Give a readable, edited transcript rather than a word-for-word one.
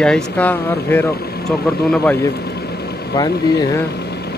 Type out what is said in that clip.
इसका। और फिर चौकर दोनों भाई ये बांध दिए हैं।